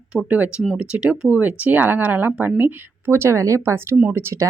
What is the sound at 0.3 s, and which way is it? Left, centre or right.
Speech, right.